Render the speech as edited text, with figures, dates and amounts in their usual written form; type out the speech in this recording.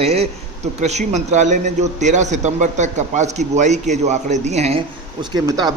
तो कृषि मंत्रालय ने जो 13 सितंबर तक कपास की बुआई के जो आंकड़े दिए हैं उसके मुताबिक।